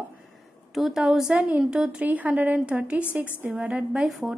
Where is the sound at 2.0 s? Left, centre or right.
Right.